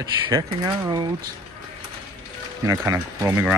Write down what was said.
Checking out, you know, kind of roaming around.